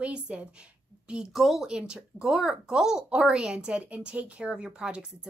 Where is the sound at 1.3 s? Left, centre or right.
Centre.